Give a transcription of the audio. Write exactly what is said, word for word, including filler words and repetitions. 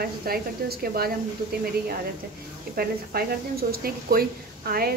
सफाई करते हैं उसके बाद हम धोते हैं। मेरी आदत है कि पहले सफाई करते हैं, हम सोचते हैं कि कोई आए।